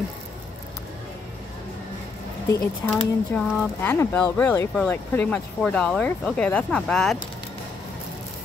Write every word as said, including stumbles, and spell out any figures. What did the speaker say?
The Italian Job, Annabelle, really, for like pretty much four dollars. Okay, that's not bad.